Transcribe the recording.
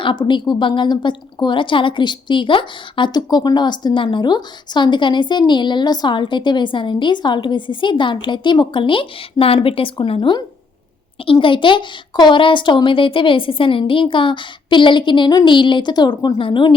అప్పుడు నీకు బంగాళదుంప కూర చాలా క్రిస్పీగా అతుక్కోకుండా వస్తుంది అన్నారు. సో అందుకనేసి నీళ్ళల్లో సాల్ట్ అయితే వేసానండి. సాల్ట్ వేసేసి దాంట్లో అయితే ఈ ముక్కల్ని నానబెట్టేసుకున్నాను. ఇంకైతే కూర స్టవ్ మీద అయితే వేసేసానండి. ఇంకా పిల్లలకి నేను నీళ్ళు అయితే తోడుకుంటున్నాను.